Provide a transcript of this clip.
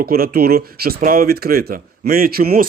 Прокуратуру, що справа відкрита. Ми чому